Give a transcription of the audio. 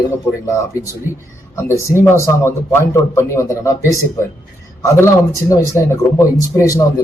இறங்க போறீங்களா அப்படின்னு சொல்லி அந்த சினிமா சாங்கை வந்து பாயிண்ட் அவுட் பண்ணி வந்து என்னன்னா பேசியிருப்பாரு. அதெல்லாம் வந்து சின்ன வயசுல எனக்கு ரொம்ப இன்ஸ்பிரேஷனா வந்து.